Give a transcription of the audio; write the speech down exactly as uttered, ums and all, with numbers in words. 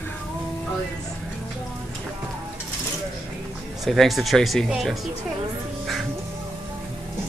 Say thanks to Tracy. Jess. Thank you, Tracy.